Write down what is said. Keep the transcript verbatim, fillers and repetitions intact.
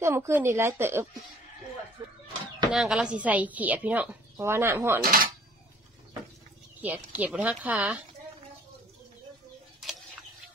เตื้อเมื่อคืนนี่หลายเติบ นางกำลังสิใส่เขียดพี่น้องเพราะว่าน้ำห่อนนะ เขียดเขียดบนหักขา